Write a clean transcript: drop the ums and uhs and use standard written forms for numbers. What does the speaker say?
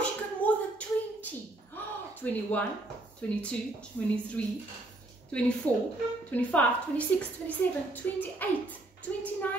She got more than 20. 21, 22, 23, 24, 25, 26, 27, 28, 29.